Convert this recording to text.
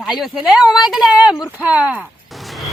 આયો છે લે, ઓ my ગલે મૂર્ખા.